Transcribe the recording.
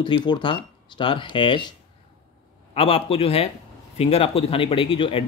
34 था, star hash. अब आपको जो है फिंगर आपको दिखानी पड़ेगी, जो।